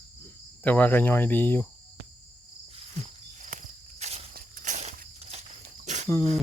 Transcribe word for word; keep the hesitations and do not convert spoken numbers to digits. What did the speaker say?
แต่ว่าก็ย่อยดีอยู่ อืม